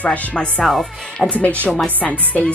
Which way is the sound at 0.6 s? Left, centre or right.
Centre.